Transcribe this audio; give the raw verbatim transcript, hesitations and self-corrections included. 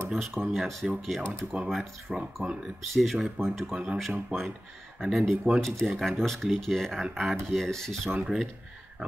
I'll just come here and say, okay, I want to convert from C H Y point to consumption point, and then the quantity, I can just click here and add here six hundred.